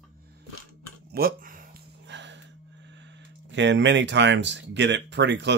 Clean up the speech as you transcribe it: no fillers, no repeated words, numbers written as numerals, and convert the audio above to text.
Whoop. Can many times get it pretty close.